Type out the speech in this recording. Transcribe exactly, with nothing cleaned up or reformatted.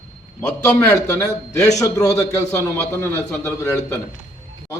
ಮತ್ತೊಮ್ಮೆ ಹೇಳ್ತಾನೆ, ದೇಶದ್ರೋಹದ ಕೆಲಸ ಅನ್ನೋ ಮಾತನ್ನು ನಾನು ಈ ಸಂದರ್ಭದಲ್ಲಿ ಹೇಳ್ತೇನೆ.